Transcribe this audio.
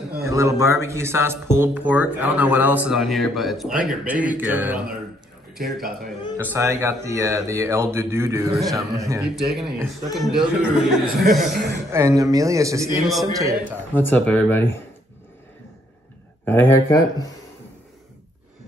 A little barbecue sauce, pulled pork. I don't know what else is on here, but it's I think your baby's good. On their tater tots. Josiah got the El Dudu or something. Yeah. Keep taking it, you sucking dildos. And Amelia's just eating some tater tots. What's up, everybody? Got a haircut?